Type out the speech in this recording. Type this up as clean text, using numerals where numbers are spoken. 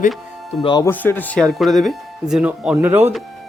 তোমরা অবশ্যই এটা শেয়ার করে দেবে, যেন অন্যরাও।